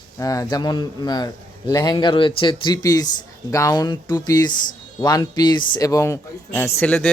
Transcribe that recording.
যেমন লেহেঙ্গা রয়েছে, 3 piece, gown, 2 piece, 1 piece এবং ছেলেদের।